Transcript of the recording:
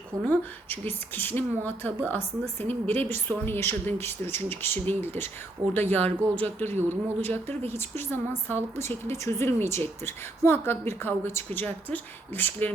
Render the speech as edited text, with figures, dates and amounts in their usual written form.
Konu. Çünkü kişinin muhatabı aslında senin birebir sorunu yaşadığın kişidir, üçüncü kişi değildir. Orada yargı olacaktır, yorum olacaktır ve hiçbir zaman sağlıklı şekilde çözülmeyecektir. Muhakkak bir kavga çıkacaktır. İlişkilerin.